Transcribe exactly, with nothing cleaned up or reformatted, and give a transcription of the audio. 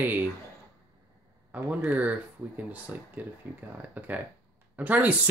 Hey, I wonder if we can just like get a few guys. Okay. I'm trying to be